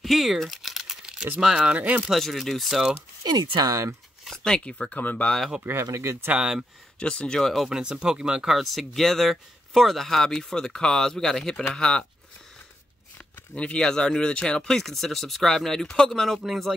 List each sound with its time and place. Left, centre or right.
0.0 s a sound: centre
1.1 s keys jangling: right
1.6 s speech: right
2.0 s speech: centre
4.2 s a sound: centre
4.6 s speech: centre
5.6 s speech: right
6.2 s speech: right
7.0 s speech: left
7.5 s speech: centre
7.8 s speech: centre
8.5 s speech: centre
13.6 s speech: centre